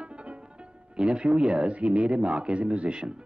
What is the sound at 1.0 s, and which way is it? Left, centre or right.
Speech, right.